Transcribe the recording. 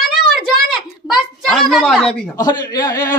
और जाने, बस चलो। आज अभी हम। अरे,